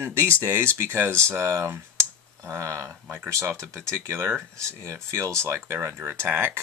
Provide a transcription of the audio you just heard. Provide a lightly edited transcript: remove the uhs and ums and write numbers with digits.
These days, because Microsoft in particular, it feels like they're under attack.